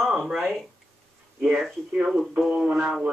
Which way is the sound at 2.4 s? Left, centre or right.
Right.